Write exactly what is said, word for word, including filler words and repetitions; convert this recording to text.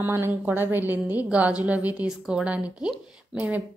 మనం కూడా వెళ్ళింది గాజులు అవి తీసుకోవడానికి. మేము.